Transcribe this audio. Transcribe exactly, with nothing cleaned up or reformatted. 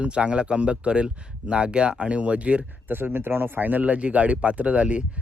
चांगला कमबॅक करेल नाग्या आणि वजीर. तसंच मित्रांनो, फायनलला जी गाडी पात्र झाली.